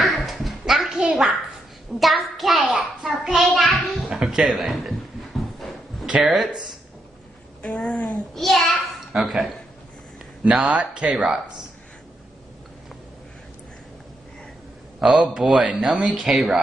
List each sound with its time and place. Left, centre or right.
0.0 s a sound: centre
0.9 s a child's voice: centre
5.6 s a sound: centre
6.2 s speech: centre
7.7 s speech: centre
8.4 s a child's voice: centre
11.2 s speech: centre
15.0 s speech: centre
15.8 s speech: centre